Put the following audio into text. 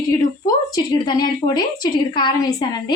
చిటికెడు ఉప్పు, చిటికెడు ధనియాల పొడి, చిటికెడు కారం వేసానండి.